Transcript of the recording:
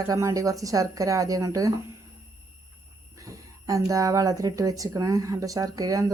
ഉണ്ടാക്കാൻ വേണ്ടി കുറച്ച് ശർക്കര ആദ്യം അങ്ങോട്ട് എന്താ വെള്ളത്തിലിട്ട് വെച്ചിക്കണ്. അപ്പോൾ ശർക്കര.